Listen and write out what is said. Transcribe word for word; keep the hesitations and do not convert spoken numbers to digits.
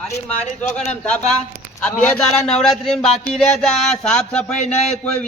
મારી મારી સોગન અમથાબા, આ બે દાડા નવરાત્રી બાકી રહ્યા છે, આ સાફ સફાઈ નહીં કોઈ.